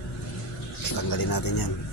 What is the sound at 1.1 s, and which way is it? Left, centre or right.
Speech, left.